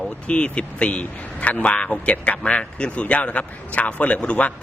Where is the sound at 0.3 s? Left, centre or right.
Centre.